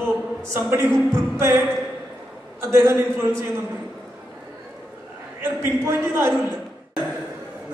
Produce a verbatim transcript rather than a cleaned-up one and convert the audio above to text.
Somebody who prepared, അദ്ദേഹം influence ചെയ്യുന്നുണ്ട്. Pin point ചെയ്ത ആരുമില്ല.